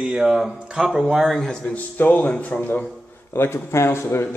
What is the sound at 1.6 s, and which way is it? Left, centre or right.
Speech, left.